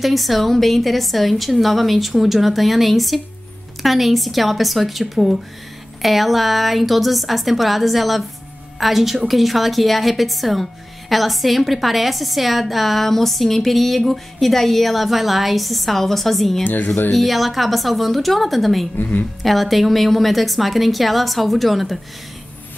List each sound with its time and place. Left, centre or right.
0.0 s a woman's voice: centre
16.6 s speech: left
17.1 s a woman's voice: centre
18.9 s speech: left
19.4 s a woman's voice: centre